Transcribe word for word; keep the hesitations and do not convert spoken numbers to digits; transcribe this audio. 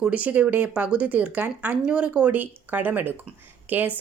കുടിശ്ശികയുടെ പകുതി തീർക്കാൻ അഞ്ഞൂറ് കോടി കടമെടുക്കും. കെ. എസ്.